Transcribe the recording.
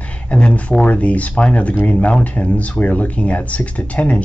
And then for the spine of the Green Mountains, we are looking at 6 to 10 inches.